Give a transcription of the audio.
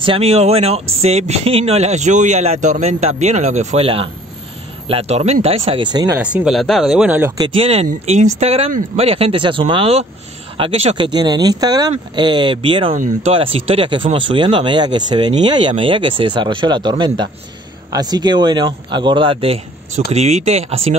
Sí, amigos, bueno, se vino la lluvia, la tormenta. ¿Vieron lo que fue la tormenta esa que se vino a las 5 de la tarde? Bueno, los que tienen Instagram, varias gente se ha sumado. Aquellos que tienen Instagram vieron todas las historias que fuimos subiendo a medida que se venía y a medida que se desarrolló la tormenta. Así que bueno, acordate, suscribite, así no